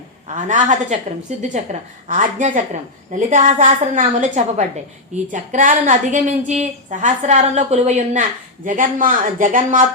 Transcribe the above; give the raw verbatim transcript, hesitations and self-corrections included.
అనాహత చక్రం, సిద్ధు చక్రం, ఆజ్ఞా చక్రం లలితా సహస్రనామాలు చెప్పబడ్డాయి. ఈ చక్రాలను అధిగమించి సహస్రారంలో కొలువై ఉన్న జగన్మా జగన్మాతృ.